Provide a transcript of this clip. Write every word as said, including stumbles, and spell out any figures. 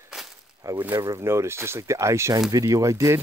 I would never have noticed. Just like the eye shine video I did.